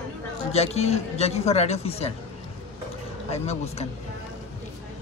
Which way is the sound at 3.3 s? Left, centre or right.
Left.